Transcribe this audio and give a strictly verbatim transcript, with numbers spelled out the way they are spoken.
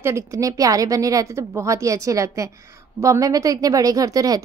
और इतने प्यारे बने रहते तो बहुत ही अच्छे लगते हैं। बॉम्बे में तो इतने बड़े घर तो रहते।